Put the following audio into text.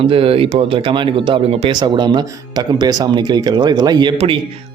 வந்து இப்போ ஒருத்தர் கமாண்டி கொடுத்தா அப்படிங்க பேசக்கூடாதுன்னா டக்குன்னு பேசாமல் நிற்க வைக்கிறதோ, இதெல்லாம் எப்படி?